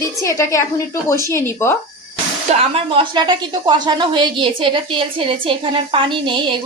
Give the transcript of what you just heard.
দিচ্ছি, এটাকে এখন একটু কষিয়ে নিব। তো আমার মশলাটা কিন্তু কষানো হয়ে গিয়েছে, এটা তেল ছেড়েছে, এখানে আর পানি নেই।